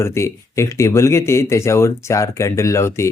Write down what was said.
करते. एक टेबल घेते, त्याच्यावर चार कॅन्डल लावते.